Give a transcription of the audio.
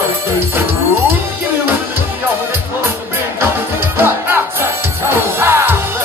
Give me a rhythm and lift me off with it close to being coming to the front. Touch your toes.